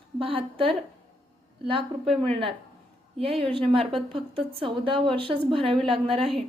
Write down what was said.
72 लाख रुपये मिळणार. या योजनेमार्फत फक्त 14 वर्षच भरावी लागणार आहे.